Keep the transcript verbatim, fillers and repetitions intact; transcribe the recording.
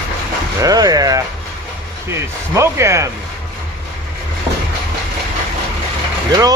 Oh yeah, she's smoking. Good old.